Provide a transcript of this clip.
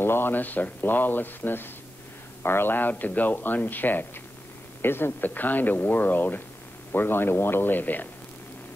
Lawlessness are allowed to go unchecked isn't the kind of world we're going to want to live in.